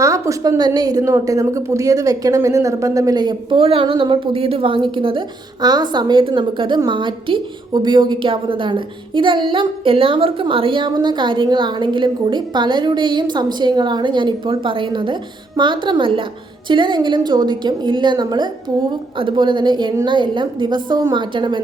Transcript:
ആ പുഷ്പം തന്നെ ഇരുന്നോട്ടെ, നമുക്ക് പുതിയത് വെക്കണമെന്ന് നിർബന്ധമില്ല. എപ്പോഴാണോ നമ്മൾ പുതിയത് വാങ്ങിക്കുന്നത് ആ സമയത്ത് നമുക്കത് മാറ്റി ഉപയോഗിക്കാവുന്നതാണ്. ഇതെല്ലാം എല്ലാവർക്കും അറിയാവുന്ന കാര്യങ്ങളാണെങ്കിലും കൂടി പലരുടെയും സംശയങ്ങളാണ് ഞാനിപ്പോൾ പറയുന്നത്. മാത്രമല്ല, ചിലരെങ്കിലും ചോദിക്കും, ഇല്ല നമ്മൾ പൂവും അതുപോലെ തന്നെ എണ്ണ എല്ലാം ദിവസവും മാറ്റണമെന്ന്.